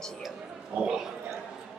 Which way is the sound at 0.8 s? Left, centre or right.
Centre.